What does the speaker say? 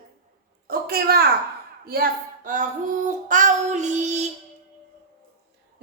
ஓகேவா? யஃப்கஹு கௌலி.